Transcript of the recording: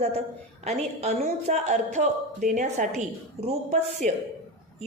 जातं. आणि अनुचा अर्थ देण्यासाठी रूपस्य.